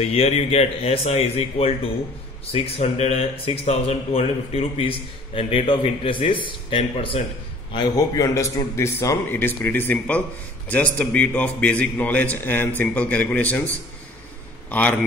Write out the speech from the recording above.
Here you get SI is equal to 6,250 rupees and rate of interest is 10%. I hope you understood this sum. It is pretty simple. Just a bit of basic knowledge and simple calculations are